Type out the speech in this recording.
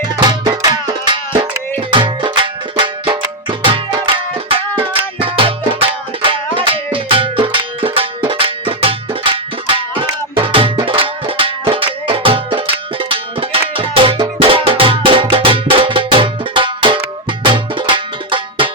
আগুন জ্বালে।